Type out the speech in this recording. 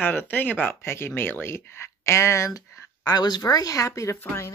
Out a thing about Peggy Maley, and I was very happy to find